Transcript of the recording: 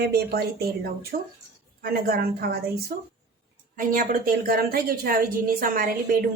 બે પરી તેલ લઉં છું અને ગરમ થવા દઈશું. અહીંયા આપણું તેલ ગરમ થઈ ગયું છે. હવે ઝીણી સમારેલી બે ડુંગળી.